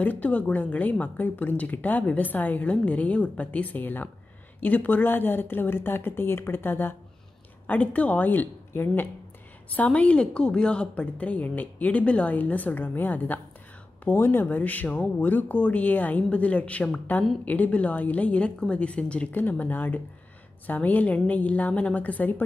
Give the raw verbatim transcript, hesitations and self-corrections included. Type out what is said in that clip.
மருத்துவ குணங்களை மக்கள் புரிஞ்சுக்கிட்டா விவசாயிகளும் நிறைய உற்பத்தி செய்யலாம். இது பொருளாதாரத்தில் ஒரு தாக்கத்தை ஏற்படுத்தாதா? அடுத்து ஆயில், எண்ணெய். சமையலுக்கு உபயோகப்படுத்துகிற எண்ணெய், எடிபிள் ஆயில்னு சொல்கிறோமே அதுதான். போன வருஷம் ஒரு கோடியே ஐம்பது லட்சம் டன் எடிபிள் ஆயிலை இறக்குமதி செஞ்சிருக்கு நம்ம நாடு. சமையல் எண்ணெய் இல்லாமல் நமக்கு சரிப்பட்டு.